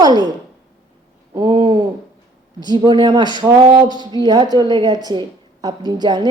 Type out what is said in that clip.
বলে? ও, জীবনে আমার সব স্পৃহা চলে গেছে, আপনি জানেন?